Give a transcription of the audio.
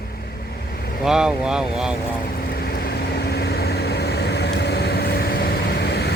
Wow, wow, wow, wow.